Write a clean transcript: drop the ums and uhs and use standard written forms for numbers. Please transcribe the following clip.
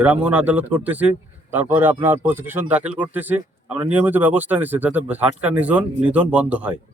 ভ্রাম্যমাণ আদালত করতেছি, তারপরে আপনার প্রসিকিউশন দাখিল করতেছি। আমরা নিয়মিত ব্যবস্থা নিচ্ছি যাতে হাটকা নিধন বন্ধ হয়।